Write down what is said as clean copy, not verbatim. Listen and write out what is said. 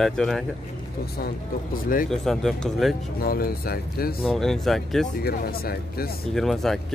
Aytavering aka. 99lik. 99lik. 018. 018. 28. 28.